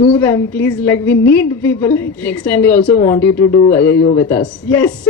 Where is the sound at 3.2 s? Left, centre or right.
Left.